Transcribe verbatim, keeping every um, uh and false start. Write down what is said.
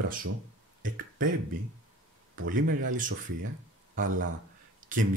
Εκπέμπει πολύ μεγάλη σοφία, αλλά και